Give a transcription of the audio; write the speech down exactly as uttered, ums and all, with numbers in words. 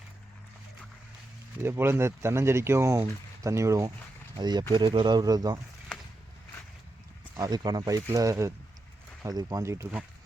இதே போல் இந்த தென்னஞ்செடிக்கும் தண்ணி விடுவோம். அது எப்போயும் ரெகுலராக விடுறது தான். அதுக்கான பைப்பில் அது பாஞ்சிக்கிட்டு இருக்கோம்.